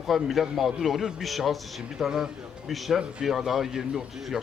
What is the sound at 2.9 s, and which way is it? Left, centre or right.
Speech, centre.